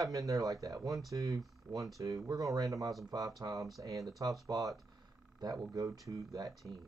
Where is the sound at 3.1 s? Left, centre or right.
Right.